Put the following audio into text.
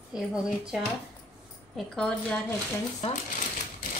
ये हो गए 4। एक और जार है फ्रेंड्स।